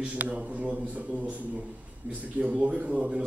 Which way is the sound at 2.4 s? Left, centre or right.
Right.